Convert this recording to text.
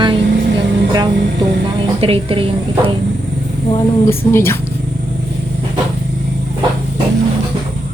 Yung brown 2.9, 3.3 yung itim. Kung anong gusto niyo dyan.